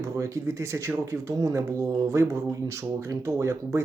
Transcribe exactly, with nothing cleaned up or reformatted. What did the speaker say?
Які дві тисячі років тому не було вибору іншого, крім того, як убити.